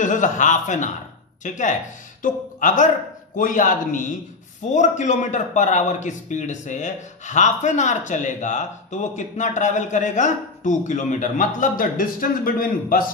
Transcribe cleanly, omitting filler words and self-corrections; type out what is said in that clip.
This is half an hour, ठीक है। तो अगर कोई आदमी 4 kilometre per hour की स्पीड से half an hour चलेगा तो वो कितना ट्रैवल करेगा? 2 किलोमीटर। मतलब the distance between bus